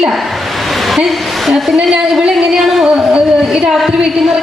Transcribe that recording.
പിന്നെ ഞാൻ ഇവളെങ്ങനെയാണ് ഈ രാത്രി വീട്ടിൽ നിന്ന്?